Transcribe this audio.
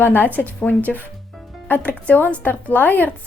12 фунтів. Атракціон Star Flyer.